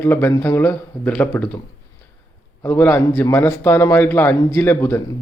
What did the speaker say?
ബന്ധങ്ങൾ ദൃഢപ്പെടുത്തും. അതുപോലെ 5 മനസ്ഥാനമായിട്ടുള്ള 5-ലെ ബുധൻ.